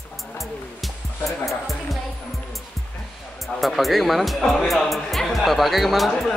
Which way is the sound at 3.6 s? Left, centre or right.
Centre.